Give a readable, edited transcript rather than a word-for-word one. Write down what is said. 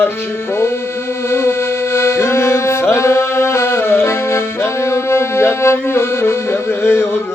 Aşık oldum gülüm sana. Yanıyorum, yanıyorum, yanıyorum.